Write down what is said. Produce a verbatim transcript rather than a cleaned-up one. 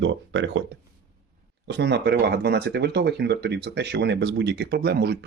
Переходьте. Основна перевага дванадцятивольтових інверторів — це те, що вони без будь-яких проблем можуть.